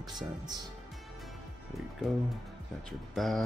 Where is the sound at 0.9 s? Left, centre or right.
Centre.